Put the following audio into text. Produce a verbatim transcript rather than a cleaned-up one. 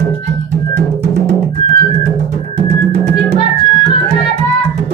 Simba.